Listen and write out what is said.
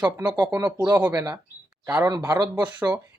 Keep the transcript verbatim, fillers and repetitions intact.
স্বপ্ন কখনো পুরো হবে না, কারণ ভারতবর্ষ।